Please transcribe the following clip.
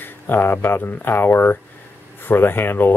About an hour for the handle.